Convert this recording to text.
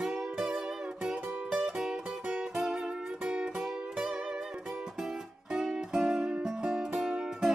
(no speech)